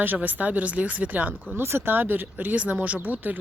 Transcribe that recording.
Майже весь табір зліг з вітрянкою. Ну, це табір, різне може бути.